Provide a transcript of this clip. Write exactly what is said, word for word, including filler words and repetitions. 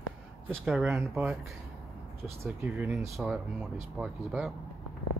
Just go around the bike just to give you an insight on what this bike is about.